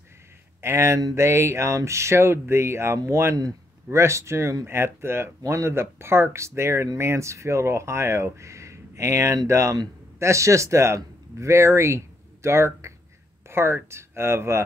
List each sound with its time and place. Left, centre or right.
0.6 s speech: right